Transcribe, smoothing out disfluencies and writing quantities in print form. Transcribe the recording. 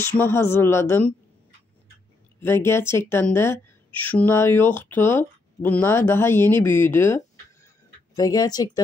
Hazırladım ve gerçekten de şunlar yoktu. Bunlar daha yeni büyüdü. Ve gerçekten.